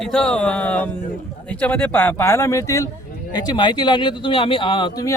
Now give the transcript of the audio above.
इथं याच्यामध्ये पाहायला मिळतील. याची माहिती लागली तर तुम्ही.